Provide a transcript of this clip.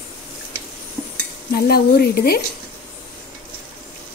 நல்லா ஊறிடுது.